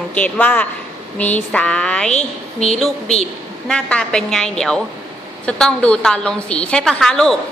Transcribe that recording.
งเกตว่ามีสายมีลูกบิดหน้าตาเป็นไงเดี๋ยว จะต้องดูตอนลงสีใช่ปะคะลูก?